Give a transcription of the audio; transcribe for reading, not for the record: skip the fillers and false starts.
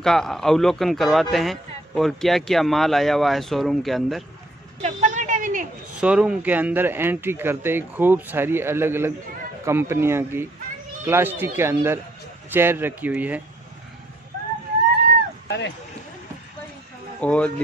का अवलोकन करवाते हैं और क्या क्या माल आया हुआ है शोरूम के अंदर। शोरूम के अंदर एंट्री करते ही खूब सारी अलग अलग कंपनियां की प्लास्टिक के अंदर चेयर रखी हुई है और।